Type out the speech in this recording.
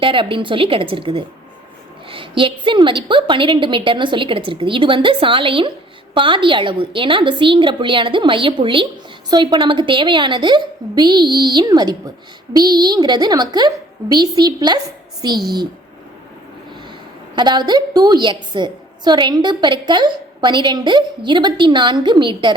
அப்படின்னு சொல்லி கிடச்சிருக்குது. எக்ஸின் மதிப்பு 12 மீட்டர்னு சொல்லி கிடச்சிருக்குது. இது வந்து சாலையின் பாதி அளவு. ஏன்னா அந்த சிங்கிற புள்ளியானது மையப்புள்ளி. ஸோ இப்போ நமக்கு தேவையானது பிஇயின் மதிப்பு. பிஇங்கிறது நமக்கு PC plus CE, அதாவது 2x. So 2 பெருக்கல் 12 24 மீட்டர்.